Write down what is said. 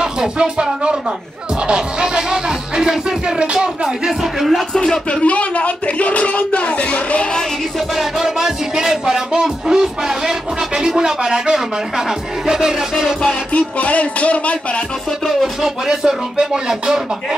Bajo, flow para Norman. No me ganas, el berserker retorna. Y eso que Blackson ya perdió en la anterior ronda. Anterior ronda, y dice para Norman, si quieres Paramount Plus para ver una película para Norman. Yo soy rapero para ti, para es normal, para nosotros no, por eso rompemos las normas.